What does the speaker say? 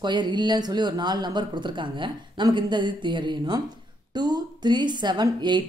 Square இல்லைன்னு சொல்லி ஒரு 4 நம்பர் கொடுத்துருக்காங்க. நமக்கு இந்த இது தெரியணும். 2 3 7 8.